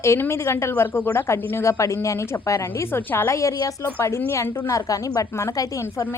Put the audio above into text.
8 గంటల వరకు కూడా కంటిన్యూగా పడింది అని చెప్పారండి. సో చాలా ఏరియాస్లో పడింది అంటున్నారు కానీ బట్ మనకైతే ఇన్ఫర్మేషన్.